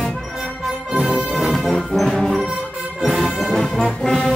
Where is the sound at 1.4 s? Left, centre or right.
Centre.